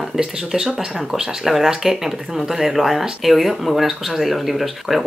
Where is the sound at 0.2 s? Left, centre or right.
Centre.